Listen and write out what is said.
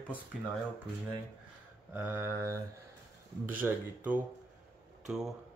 Pospinają później brzegi tu, tu.